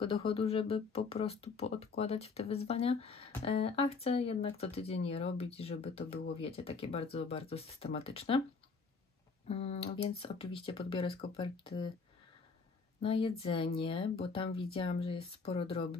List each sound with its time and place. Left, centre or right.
0.0 s speech: centre
9.5 s speech: left
13.0 s speech: centre